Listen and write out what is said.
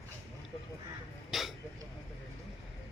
3 సరిపోతుందంటే 3, 2 సరిపోతుందంటే 2.